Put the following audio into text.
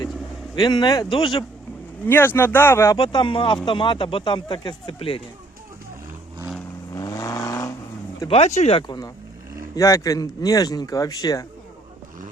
Він не дуже ніжно давить, або там автомат, або там таке сцеплення. Ти бачив, як воно? Як він ніжненько вообще.